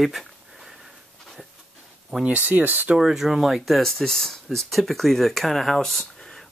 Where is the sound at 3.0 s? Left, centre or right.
Centre.